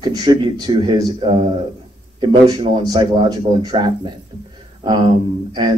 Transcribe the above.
Contribute to his emotional and psychological entrapment. And